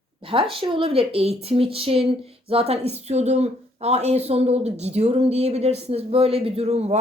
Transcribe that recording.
Her şey olabilir. Eğitim için zaten istiyordum. Aa, en sonunda oldu gidiyorum diyebilirsiniz. Böyle bir durum var.